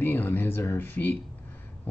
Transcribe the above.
On his or her feet.